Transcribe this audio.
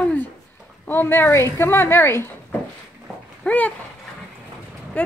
Oh, Mary. Come on, Mary. Hurry up. Good.